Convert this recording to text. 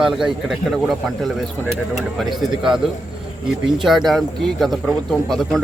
ఇక్కడెక్కడ కూడా పంటలు వేసుకునేటటువంటి పరిస్థితి కాదు. ఈ పించా డ్యాంకి గత ప్రభుత్వం 11